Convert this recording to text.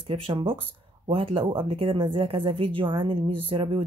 Description box، وهتلاقوه قبل كده منزله كذا فيديو عن الميزوثيرابي.